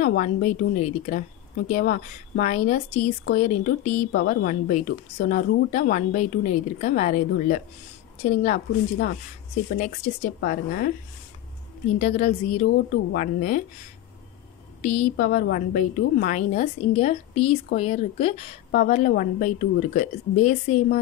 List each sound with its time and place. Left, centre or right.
0.0 s a woman's voice: left
4.1 s a woman's voice: left
9.8 s a woman's voice: left
12.0 s a woman's voice: left
14.8 s a woman's voice: left